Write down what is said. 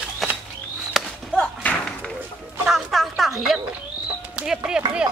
តោះតោះតោះរៀបរៀបរៀបរៀប។